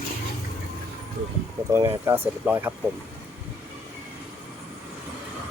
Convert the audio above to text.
นี่ครับตัวงานก็เสร็จเรียบร้อยครับผม